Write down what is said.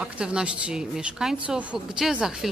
Aktywności mieszkańców, gdzie za chwilkę.